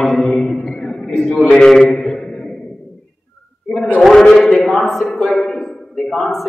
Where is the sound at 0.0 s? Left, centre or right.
Centre.